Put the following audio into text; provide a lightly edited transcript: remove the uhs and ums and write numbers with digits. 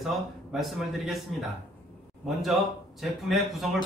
말씀을 드리겠습니다. 먼저 제품의 구성을